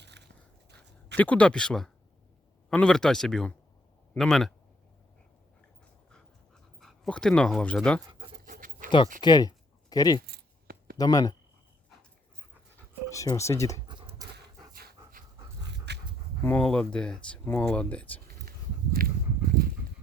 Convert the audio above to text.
Ти куди пішла? Ану вертайся бігом. До мене. Ох ти нагла вже, да? Так, Керрі, Керрі, до мене. Все, сидіти. Молодець, молодець.